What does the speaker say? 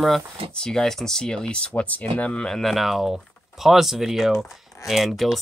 So you guys can see at least what's in them, and then I'll pause the video and go